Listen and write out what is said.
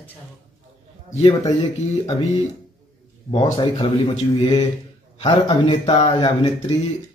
अच्छा होगा। ये बताइए कि अभी बहुत सारी खलबली मची हुई है, हर अभिनेता या अभिनेत्री।